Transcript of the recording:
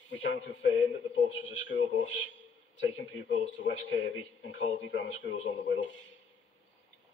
We can confirm that the bus was a school bus taking pupils to West Kirby and Caldy Grammar Schools on the Wirral.